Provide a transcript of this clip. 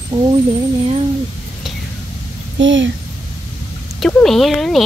Ui nè nè. Nè. Chúng mẹ hả nè.